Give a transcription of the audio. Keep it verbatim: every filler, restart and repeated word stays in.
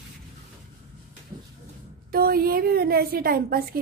तो ये भी मैंने ऐसे टाइम पास के।